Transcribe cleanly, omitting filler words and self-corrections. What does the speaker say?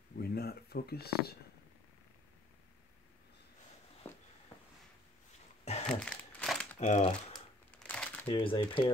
We're not focused. Here's a pair.